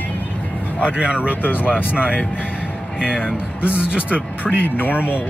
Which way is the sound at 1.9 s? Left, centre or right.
Right.